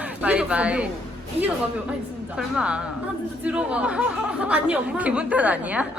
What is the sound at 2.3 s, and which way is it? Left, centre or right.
Speech, centre.